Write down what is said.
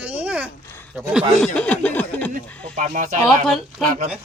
กับพ่อปาน พ่อปานมอไซค์ อ๋อเพิ่น ลากรถ